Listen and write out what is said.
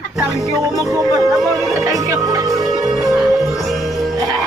Thank you, magubas na mo. Thank you.